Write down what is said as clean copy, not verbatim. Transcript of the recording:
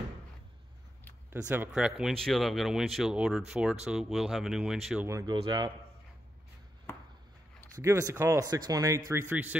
Does have a cracked windshield. I've got a windshield ordered for it, so we'll have a new windshield when it goes out. So give us a call at 618-336.